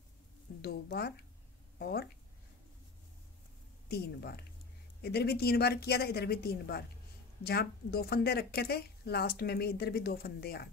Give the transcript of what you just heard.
दो बार और तीन बार। इधर भी तीन बार किया था, इधर भी तीन बार। जहाँ दो फंदे रखे थे लास्ट में भी इधर भी दो फंदे आ गए।